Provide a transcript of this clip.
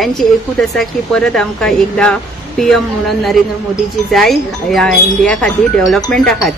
सगळ्यांची एकूच आसा की परत आमकां एकदां PM म्हणून नरेंद्र मोदीजी जाय ह्या इंडिया खातीर, डेव्हलपमेंटा खातीर.